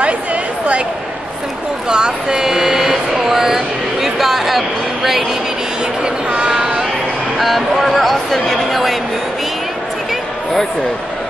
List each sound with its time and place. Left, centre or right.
1.9 s vehicle: centre
6.0 s a sound: right
7.3 s speech: centre